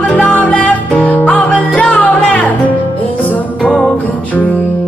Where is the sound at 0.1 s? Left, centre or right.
Left.